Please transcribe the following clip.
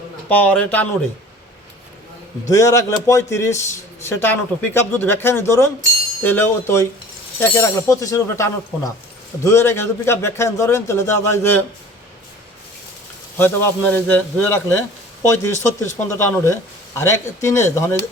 পাওয়ারে টান উঠে। দুয়ে রাখলে 35 সে টান উঠো। পিক আপ যদি ব্যাখ্যানি ধরুন তাহলে ও তো ওই একে রাখলে 25-এর উপরে টান উঠবো না। দুয়ে রেখে যদি পিক আপ ব্যাখ্যান ধরেন তাহলে দেখা যায় যে হয়তো আপনার এই যে দুয়ে রাখলে 35 36 পর্যন্ত টান উঠে। আর এক তিনে যখন।